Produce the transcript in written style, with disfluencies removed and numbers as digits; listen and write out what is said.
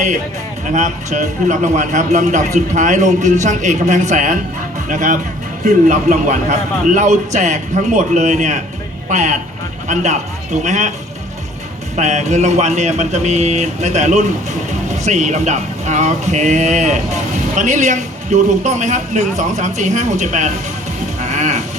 นะครับ เชิญขึ้นรับรางวัลครับลำดับสุดท้ายลงกลึงช่างเอกกำแพงแสนนะครับ ขึ้นรับรางวัลครับ เราแจกทั้งหมดเลยเนี่ย8อันดับถูกไหมฮะ แต่เงินรางวัลเนี่ยมันจะมีในแต่รุ่น 4 ลำดับโอเค ตอนนี้เรียงอยู่ถูกต้องไหมครับ 1 2 3 4 5 6 7 8